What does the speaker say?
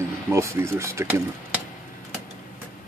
Most of these are sticking.